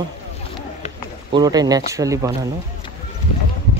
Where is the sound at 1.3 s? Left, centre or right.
Centre.